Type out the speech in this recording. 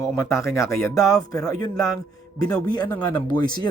Umatake nga kay Yadav pero ayun lang, binawian na nga ng buhay si.